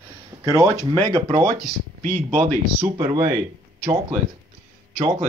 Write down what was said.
Karoči, mega proķis, Peak Body, Super Whey, Chocolate. Chocolate.